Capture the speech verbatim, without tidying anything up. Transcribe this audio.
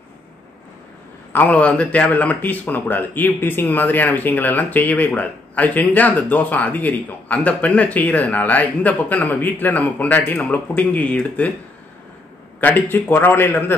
அவங்கள வந்து தேவையில்லாமல் டீஸ் பண்ணக்கூடாது. ஈவ் டீசிங் மாதிரியான விஷயங்கள் எல்லாம் செய்யவே கூடாது. அது செஞ்சால் அந்த தோஷம் அதிகரிக்கும். அந்த பெண்ணை செய்கிறதுனால இந்த பக்கம் நம்ம வீட்டில் நம்ம பொண்டாட்டி நம்மளை பிடுங்கி எடுத்து கடித்து குறவலையிலேருந்து.